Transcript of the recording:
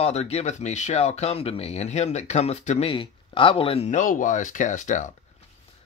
Father giveth me shall come to me, and him that cometh to me I will in no wise cast out.